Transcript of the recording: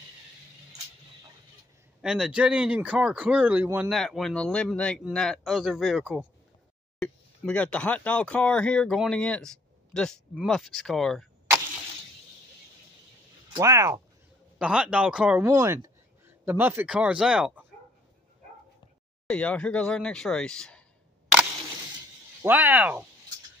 And the jet engine car clearly won that one, eliminating that other vehicle. We got the hot dog car here going against this Muffet's car. Wow! The hot dog car won. The Muffet car's out. Hey, y'all, here goes our next race. Wow!